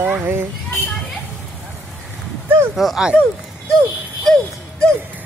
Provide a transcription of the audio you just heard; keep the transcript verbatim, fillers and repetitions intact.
है। हो, आहे.